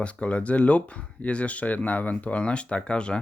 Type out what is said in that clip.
Was koledzy. Lub jest jeszcze jedna ewentualność taka, że